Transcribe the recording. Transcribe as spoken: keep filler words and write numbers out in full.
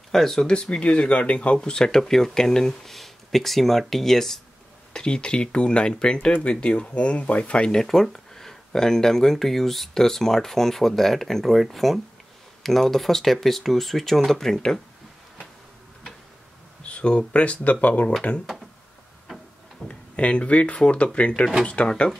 Hi, so this video is regarding how to set up your Canon Pixma T S three three two nine printer with your home Wi-Fi network, and I'm going to use the smartphone for that, Android phone. Now the first step is to switch on the printer. So press the power button and wait for the printer to start up.